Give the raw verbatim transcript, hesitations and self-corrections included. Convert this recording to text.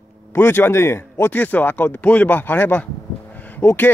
보였지, 완전히. 어떻게 했어? 아까 보여줘봐. 바로 해봐. 오케이.